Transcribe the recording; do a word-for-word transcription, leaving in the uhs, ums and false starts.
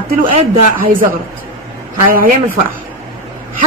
له ad ده هيزغرط، هي- هيعمل فرح.